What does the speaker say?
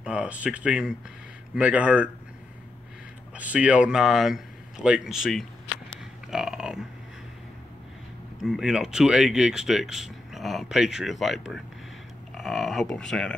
16 megahertz CL9 latency, you know, 2 8 gig sticks, Patriot Viper. I hope I'm saying that.